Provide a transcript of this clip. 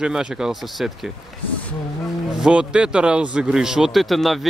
Мяч оказался в сетке. Вот это розыгрыш, вот это навес.